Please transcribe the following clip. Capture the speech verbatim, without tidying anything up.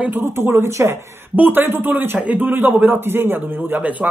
Dentro tutto quello che c'è, butta dentro tutto quello che c'è, e due minuti dopo però ti segna, due minuti, vabbè, insomma.